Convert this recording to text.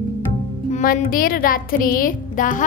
मंदिर रात्री 10.